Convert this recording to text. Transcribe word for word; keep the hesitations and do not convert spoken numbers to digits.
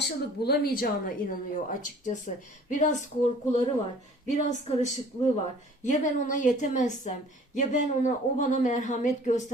Karşılık bulamayacağına inanıyor açıkçası. Biraz korkuları var, biraz karışıklığı var. Ya ben ona yetemezsem, ya ben ona, o bana merhamet göster.